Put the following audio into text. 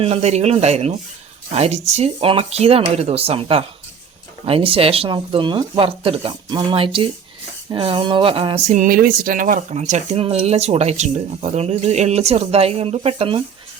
മണ്ണും തരികളുണ്ടായിരുന്നു, അരിച്ച് ഉണക്കിയതാണ് ഒരു ദിവസം കേട്ടോ. അതിന് ശേഷം നമുക്കിതൊന്ന് വറുത്തെടുക്കാം. നന്നായിട്ട് ഒന്ന് സിമ്മിൽ വെച്ചിട്ട് തന്നെ വറക്കണം. ചട്ടി നല്ല ചൂടായിട്ടുണ്ട്. അപ്പോൾ അതുകൊണ്ട് ഇത് എള്ള് ചെറുതായി കൊണ്ട് പെട്ടെന്ന്